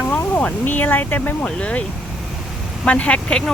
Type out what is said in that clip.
ล่องหนมีอะไรเต็มไปหมดเลย มันแฮกเทคโน